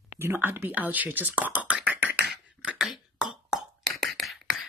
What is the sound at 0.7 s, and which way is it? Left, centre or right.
Speech, right.